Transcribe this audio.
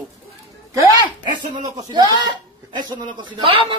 ¿Qué? Eso no lo cocinaste. Eso no lo cocinaste. ¡Vamos!